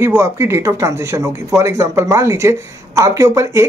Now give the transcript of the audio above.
वो आपकी date of transition होगी। फॉर एग्जाम्पल मान लीजिए आपके ऊपर एक